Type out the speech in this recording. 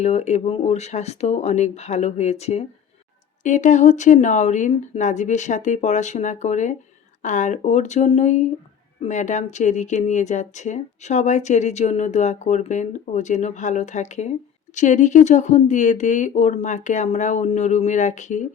এবং ওর স্বাস্থ্যও অনেক ভালো হয়েছে। এটা হচ্ছে নওরিন, নাজিবের সাথেই পড়াশোনা করে, আর ওর জন্যই ম্যাডাম চেরিকে নিয়ে যাচ্ছে। সবাই চেরির জন্য দোয়া করবেন, ও যেন ভালো থাকে। চেরিকে যখন দিয়ে দেই, ওর মাকে আমরা অন্য রুমে রাখি।